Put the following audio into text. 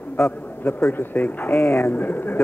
Up the purchasing and the